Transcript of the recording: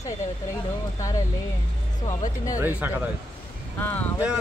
ಇದೆ ಇವತ್ತು ರೈಡು ಕಾರಲ್ಲಿ. ಸೊ ಅವತ್ತಿಂದ ರೈಡ್ ಸಾಕಾಯ್ತು. ಹಾಂ.